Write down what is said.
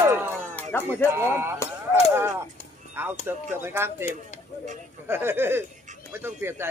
รับมือเถอะก่อน เอาเสิร์ฟ เสิร์ฟให้ข้ามเต็ม ไม่ต้องเสียใจ